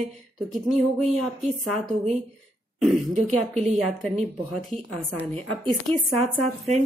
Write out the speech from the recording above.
तो कितनी हो गई आपकी? 7 हो गई, जो कि आपके लिए याद करनी बहुत ही आसान है। अब इसके साथ साथ फ्रेंड्स।